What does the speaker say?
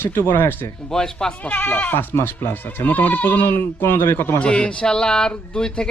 একটু বড় হয়ে আসছে। বয়স 5 মাস প্লাস। 5 মাস প্লাস। আচ্ছা, মোটামুটি প্রজনন করানো যাবে কত মাস? জি ইনশাআল্লাহ আর 2 থেকে।